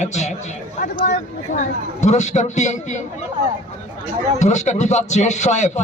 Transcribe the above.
পুরস্কারটি পাচ্ছে শোয়েব।